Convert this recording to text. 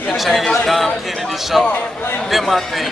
Chains, Dom Kennedy Show. Them my thing.